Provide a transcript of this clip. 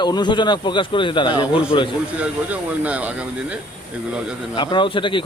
অনুশোচনা প্রকাশ করেছে তারা যে ভুল করেছে। ভুল স্বীকার করেছে এবং না, আগামী দিনে এগুলো যাতে না। আপনারাও সেটা কি?